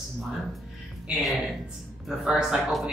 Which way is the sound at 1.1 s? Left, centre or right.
Centre.